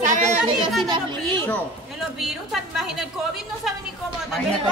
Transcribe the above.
¿Sabe dónde yo sí me afligí? En los virus, imagina el COVID, no sabe ni cómo.